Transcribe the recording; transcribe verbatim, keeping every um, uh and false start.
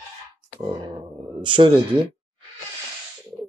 Ee, şöyle diyeyim.